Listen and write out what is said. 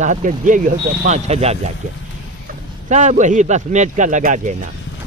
साहब के दिए हो तो 5,000 जाके सब वही बस मेडिकल लगा देना।